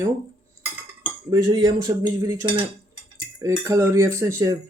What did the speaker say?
Bo jeżeli ja muszę mieć wyliczone kalorie, w sensie.